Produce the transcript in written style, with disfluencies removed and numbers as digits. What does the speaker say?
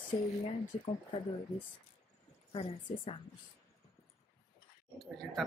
Cheia de computadores para acessarmos. Então a gente está.